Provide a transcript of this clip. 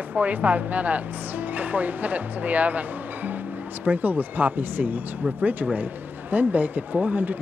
45 minutes before you put it to the oven. Sprinkle with poppy seeds, refrigerate, then bake at 400.